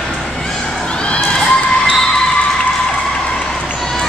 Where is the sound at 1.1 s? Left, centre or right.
Left.